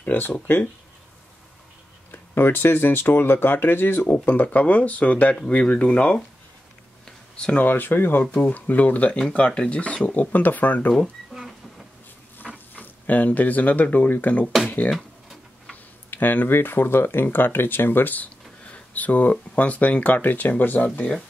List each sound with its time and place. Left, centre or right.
0.0 s speech: left
2.0 s speech: left
4.1 s speech: left
7.5 s speech: left
8.3 s speech: left
9.3 s speech: centre
12.7 s speech: left
15.0 s a sound: centre
15.7 s speech: left
18.7 s a sound: left
19.5 s speech: left